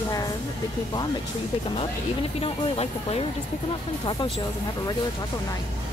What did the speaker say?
You have the coupon, make sure you pick them up. Even if you don't really like the flavor, just pick them up from the taco shells and have a regular taco night.